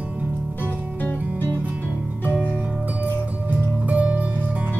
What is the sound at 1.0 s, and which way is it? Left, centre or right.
Music, left.